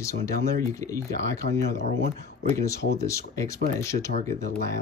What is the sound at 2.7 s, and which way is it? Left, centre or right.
Speech, left.